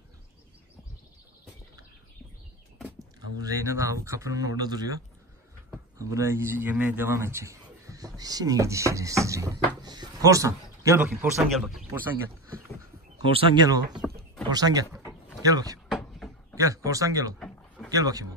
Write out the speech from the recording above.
Bu Reyna da bu kapının orada duruyor. Buraya yemeye devam edecek. Şimdi gidiş şerefsiz Reyna. Korsan gel bakayım. Korsan gel bakayım. Korsan gel. Korsan gel oğlum. Korsan gel. Gel bakayım. Gel Korsan gel oğlum. Gel bakayım oğlum.